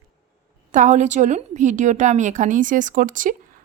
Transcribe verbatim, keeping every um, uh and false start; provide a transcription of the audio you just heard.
তাহলে চলুন, ভিডিওটা আমি এখানেই শেষ করছি।